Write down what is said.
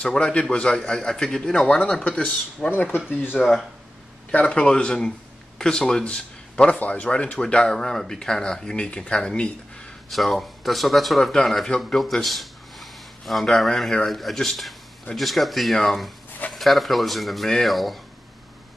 So what I did was I figured, you know, why don't I put these caterpillars and chrysalids butterflies right into a diorama? It'd be kind of unique and kind of neat. So that's what I've done. I've built this diorama here. I just got the caterpillars in the mail.